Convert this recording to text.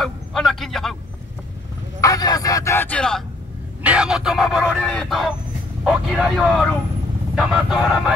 Ona kinya hau athecete njĩra nĩ egũtũma bũrũri witũ ũkire ihoru na matũũra.